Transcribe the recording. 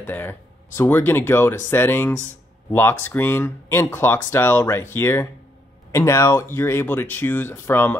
There. So we're gonna go to settings, lock screen, and clock style right here. And now you're able to choose from